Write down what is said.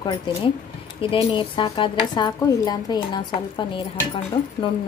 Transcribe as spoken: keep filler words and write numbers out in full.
ಕೊಳ್ತೀನಿ. ಇದೇ ನೀರು ಸಾಕಾದರೆ ಸಾಕು, ಇಲ್ಲಾಂದರೆ ಇನ್ನೊಂದು ಸ್ವಲ್ಪ ನೀರು ಹಾಕ್ಕೊಂಡು ನುಣ್ಣಗೆ.